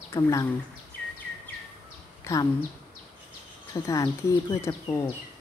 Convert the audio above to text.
กำลัง ทำ สถานที่เพื่อจะปลูก